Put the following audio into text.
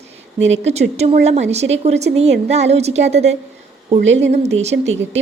നിനക്ക് ചുറ്റുമുള്ള മനുഷ്യരെക്കുറിച്ച് നീ എന്താ ആലോചിക്കാത്തത്? ഉള്ളിൽ നിന്നും ദേഷ്യം തികട്ടി.